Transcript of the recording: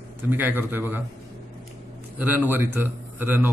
तर मी काय करतोय बघा, रनवर इथं रन.